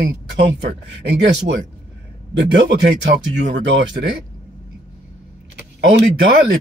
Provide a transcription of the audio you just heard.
Comfort. And guess what? The devil can't talk to you in regards to that. Only godly